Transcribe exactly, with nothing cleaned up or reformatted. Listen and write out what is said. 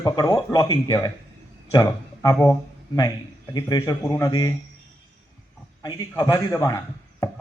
પકડવો locking કહેવાય. ચલો, આપો. નહીં, હજી પ્રેશર પૂરું નથી. અહીંથી ખભાથી દબાણ આપ.